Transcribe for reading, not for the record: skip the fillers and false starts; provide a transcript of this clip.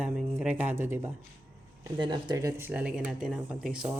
Daming rekado, 'di ba? And then after that is lalagyan natin ng konting salt.